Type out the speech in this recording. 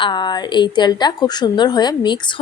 আর এই তেলটা খুব সুন্দর হয়ে মিক্স।